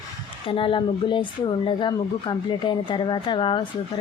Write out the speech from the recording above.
తను అలా ముగ్గులేస్తూ ఉండగా ముగ్గు కంప్లీట్ అయిన తర్వాత వావ్ సూపర్.